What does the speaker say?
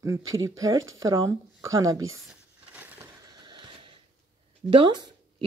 Prepared from cannabis. Thus,